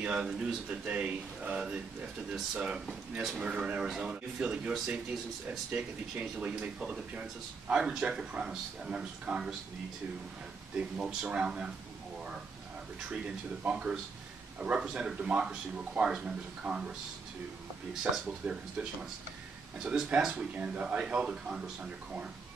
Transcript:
The news of the day, after this mass murder in Arizona, you feel that your safety is at stake if you change the way you make public appearances? I reject the premise that members of Congress need to dig moats around them or retreat into the bunkers. A representative democracy requires members of Congress to be accessible to their constituents. And so this past weekend, I held a Congress on Your Corner.